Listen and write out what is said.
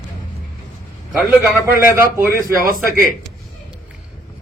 కళ్ళు కనపడలేదా పోలీస్ వ్యవస్థకి?